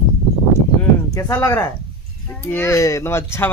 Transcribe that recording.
कैसा लग रहा है? देखिए एकदम अच्छा।